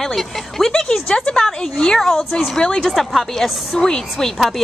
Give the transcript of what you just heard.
We think he's just about a year old, so he's really just a puppy, a sweet, sweet puppy.